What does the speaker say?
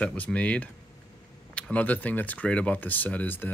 Set was made. Another thing that's great about this set is that